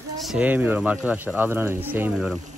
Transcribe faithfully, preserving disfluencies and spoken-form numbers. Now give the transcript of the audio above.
Sevmiyorum arkadaşlar, adrenalin sevmiyorum.